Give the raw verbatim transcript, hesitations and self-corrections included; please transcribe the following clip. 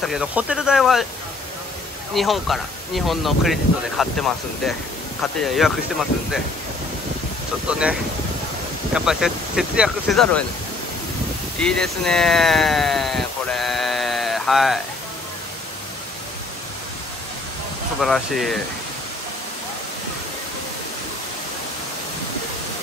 たけど、ホテル代は日本から日本のクレジットで買ってますんで、買って予約してますんで、ちょっとね、やっぱり節約せざるを得ない。いいですねこれ。はい、素晴らしい。